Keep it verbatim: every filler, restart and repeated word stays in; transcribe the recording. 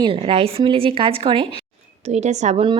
Rice মিলে যে কাজ করে। তো এটা শ্রাবণ।